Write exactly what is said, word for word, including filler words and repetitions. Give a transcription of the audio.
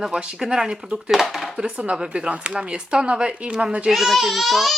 Nowości. Generalnie produkty, które są nowe w Biedronce. Dla mnie jest to nowe i mam nadzieję, że będzie mi to